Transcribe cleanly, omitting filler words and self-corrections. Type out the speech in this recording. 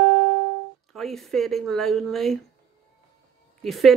Are you feeling lonely? You feeling